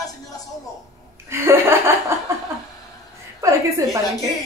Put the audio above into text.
Señora solo. Para que sepan.